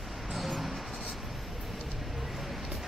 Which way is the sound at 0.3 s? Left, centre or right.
Centre.